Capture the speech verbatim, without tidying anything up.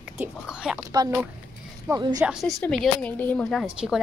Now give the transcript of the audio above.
Ty voko, já odpadnu. No, vím, že asi jste viděli někdy možná hezčí koně.